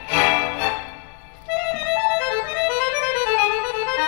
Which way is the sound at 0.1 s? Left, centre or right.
Centre.